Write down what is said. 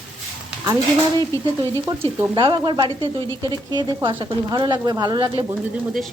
আমি যেভাবে এই পিঠে তৈরি করছি, তোমরাও একবার বাড়িতে তৈরি করে খেয়ে দেখো, আশা করি ভালো লাগবে। ভালো লাগলে বন্ধুদের মধ্যে।